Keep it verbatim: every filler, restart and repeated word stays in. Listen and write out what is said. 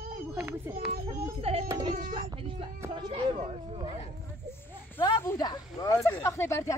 را بوده. چه ساخته بردی.